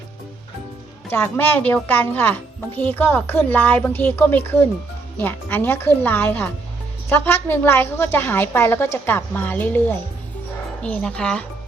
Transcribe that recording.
จากแม่เดียวกันค่ะ บางทีก็ขึ้นลายบางทีก็ไม่ขึ้น เนี่ย อันนี้ขึ้นลายค่ะ สักพักหนึ่งลายเขาก็จะหายไปแล้วก็จะกลับมาเรื่อยๆ นี่นะคะ